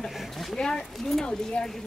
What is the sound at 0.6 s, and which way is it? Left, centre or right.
Speech, centre.